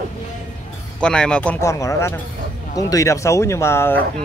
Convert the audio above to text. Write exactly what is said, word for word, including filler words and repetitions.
Con này mà con con của nó đắt không? Cũng tùy đẹp xấu nhưng mà.